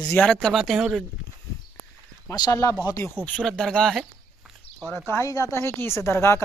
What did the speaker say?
ज़ियारत करवाते हैं। और माशाअल्लाह बहुत ही खूबसूरत दरगाह है। और कहा ही जाता है कि इस दरगाह का।